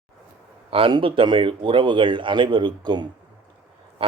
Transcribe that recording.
அன்பு தமிழ் உறவுகள் அனைவருக்கும்.